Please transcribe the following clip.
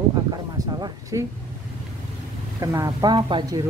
Akar masalah sih kenapa Pajero.